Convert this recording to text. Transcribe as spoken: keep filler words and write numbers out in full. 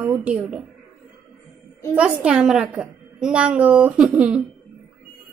ஊட்டி விடு. ஃபர்ஸ்ட் கேமராக்கு இந்தாங்கோ.